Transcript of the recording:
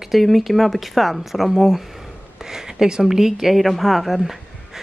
Det är ju mycket mer bekvämt för dem att liksom ligga i de här än.